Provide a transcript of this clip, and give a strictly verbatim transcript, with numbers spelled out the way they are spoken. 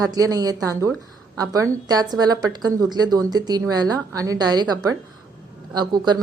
घातले नाही आहे तांदूळ. आपण त्याच वेळेला पटकन धुतले दोन ते तीन वेळाला आणि डायरेक्ट आपण कुकर.